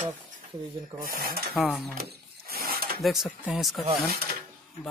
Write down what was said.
Reason cross में है। हाँ हाँ, देख सकते हैं इसका थन।